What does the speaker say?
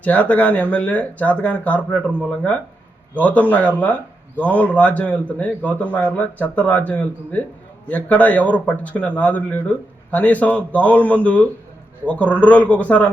చేతగాని ఎమ్మెల్యే, చేతగాని కార్పొరేటర్ మూలంగా గౌతమ్ నగర్లో దోమల రాజ్యం వెళ్తున్నాయి. గౌతమ్ నగర్లో చెత్త రాజ్యం వెళ్తుంది. ఎక్కడ ఎవరు పట్టించుకునే నాదుడు లేడు. కనీసం దోమల మందు ఒక 2 రోజులకు ఒకసారి.